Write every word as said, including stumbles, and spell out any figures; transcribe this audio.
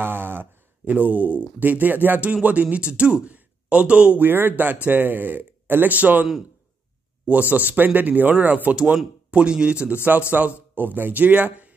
You know, they, they, they are doing what they need to do. Although we heard that uh, election was suspended in the one hundred forty-one polling units in the south-south of Nigeria.